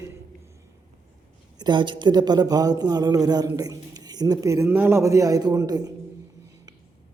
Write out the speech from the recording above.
രാജ്യത്തിന്റെ പല ഭാഗത്തു നിന്ന് ആളുകൾ വരാറുണ്ട്. ഇന്ന് പെരുന്നാൾ അവധി ആയതുകൊണ്ട്.